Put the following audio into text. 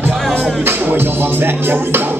Got my homie Troy on my back, yeah, we bout.